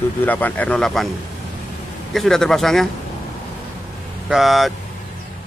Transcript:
78R08. Oke, sudah terpasang ya. Kita